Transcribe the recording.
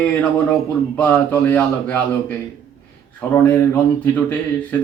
নব নব পূর্বা চলে আলোকে আলোকে। স্মরণের গ্রন্থি টুটে।